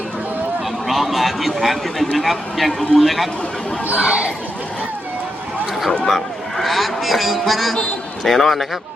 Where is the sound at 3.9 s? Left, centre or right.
Right.